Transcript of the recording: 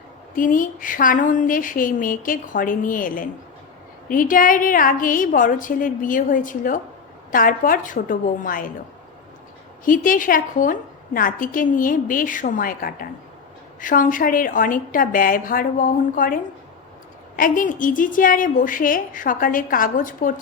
তিনি সানন্দে সেই মেয়েকে ঘরে নিয়ে এলেন। রিটায়ারের আগেই বড় ছেলের বিয়ে হয়েছিল, তারপর ছোট বৌমা এলো। হিতেশ এখন নাতিকে নিয়ে বেশ সময় কাটান, সংসারের অনেকটা ব্যয়ভার বহন করেন। একদিন ইজি চেয়ারে বসে সকালে কাগজ।